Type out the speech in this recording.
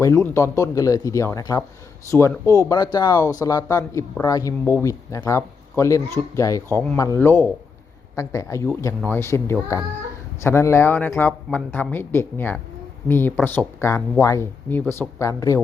วัยรุ่นตอนต้นกันเลยทีเดียวนะครับ ส่วนโอ้พระเจ้าสลาตันอิบราฮิโมวิชนะครับ ก็เล่นชุดใหญ่ของมันโล ตั้งแต่อายุยังน้อยเช่นเดียวกัน ฉะนั้นแล้วนะครับมันทำให้เด็กเนี่ยมีประสบการณ์ไว มีประสบการณ์เร็ว